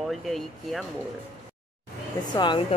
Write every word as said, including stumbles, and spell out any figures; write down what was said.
Olha aí que amor. Pessoal, então